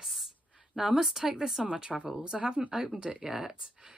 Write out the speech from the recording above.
Now I must take this on my travels. I haven't opened it yet.